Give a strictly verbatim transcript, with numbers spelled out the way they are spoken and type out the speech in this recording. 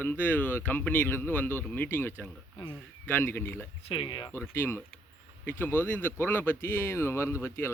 வந்து கம்பெனிலேருந்து வந்து ஒரு மீட்டிங் வச்சாங்க ம் காந்தி கண்டியில். சரிங்கய்யா. ஒரு டீமு வைக்கும்போது இந்த கொரோனா பற்றி, இந்த மருந்து பற்றி.